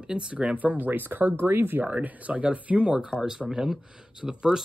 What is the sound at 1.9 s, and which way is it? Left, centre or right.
Speech, right.